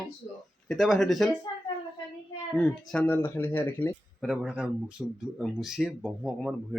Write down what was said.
কেতিয়া বাহিৰত দিছিল? চেণ্ডেল দেখালি, সেয়া দেখিলি। এতিয়া বঢ়িয়াকৈ মুখ চুখ মুচি বহোঁ অকণমান বহি।